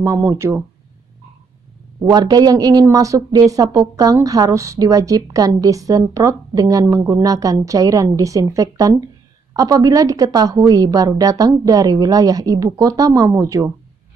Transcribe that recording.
Mamuju. Warga yang ingin masuk Desa Pokang harus diwajibkan disemprot dengan menggunakan cairan disinfektan apabila diketahui baru datang dari wilayah ibu kota Mamuju.